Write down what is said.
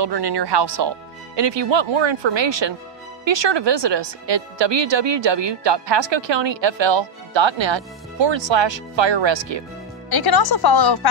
Children in your household. And if you want more information, be sure to visit us at www.pascocountyfl.net/firerescue. And you can also follow